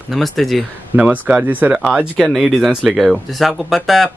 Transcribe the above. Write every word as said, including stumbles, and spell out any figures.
नमस्ते जी। नमस्कार जी। सर आज क्या नई डिजाइन लेके आए हो? जैसे आपको पता है।